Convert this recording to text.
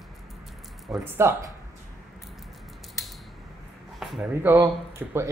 Oh, it's stuck. There we go. Triple